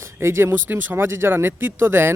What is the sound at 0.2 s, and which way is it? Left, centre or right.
Speech, right.